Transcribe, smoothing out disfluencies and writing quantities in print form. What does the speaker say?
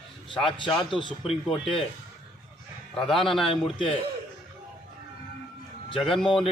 సాక్షాత్తు సుప్రీంకోర్టే ప్రధాన న్యాయమూర్తే జగన్మోహన్.